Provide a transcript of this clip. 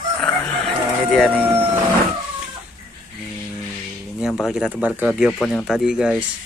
Nah, ini dia nih. Ini yang bakal kita tebar ke biopon yang tadi guys.